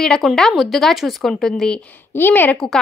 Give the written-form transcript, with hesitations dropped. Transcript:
వీడకుండా ముద్దుగా చూసుకుంటుంది. ఈ మేరకు.